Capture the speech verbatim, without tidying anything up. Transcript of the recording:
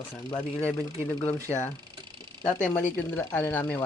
Bali eleven kilograms siya. Dati maliit yung ano namin,